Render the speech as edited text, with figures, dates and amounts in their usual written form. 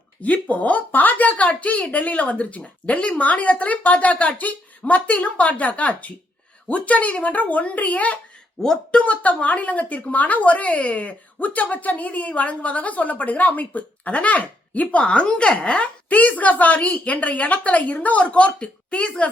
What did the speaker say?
இப்போ பாஜக ஆட்சி டெல்லியில வந்துருச்சுங்க. டெல்லி மாநிலத்திலையும் பாஜக ஆட்சி, மத்தியிலும் பாஜக ஆட்சி. உச்ச நீதிமன்றம் ஒன்றிய ஒட்டுமொத்த மாநிலத்திற்குமான ஒரு உச்சபட்ச நீதியை வழங்குவதாக சொல்லப்படுகிற அமைப்பு அதானே. இப்போ அங்க தீஸ் ஹசாரி என்ற இடத்துல இருந்த ஒரு கோர்ட், தீஸ்.